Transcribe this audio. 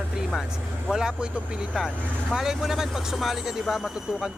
3 months. Wala po itong pilitan. Malay mo naman pag sumali ka, di ba, matutukan.